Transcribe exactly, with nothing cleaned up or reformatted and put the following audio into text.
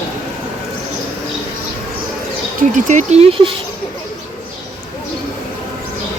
Jadi jadi.